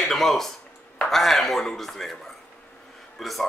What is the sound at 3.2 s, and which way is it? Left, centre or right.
Speech, centre.